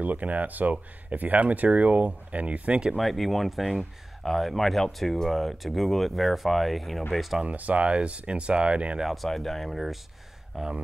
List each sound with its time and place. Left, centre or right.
0.0 s speech: right
3.0 s speech: centre
7.4 s speech: right
9.0 s speech: centre
10.5 s speech: centre